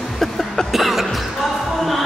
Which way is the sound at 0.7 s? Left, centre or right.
Centre.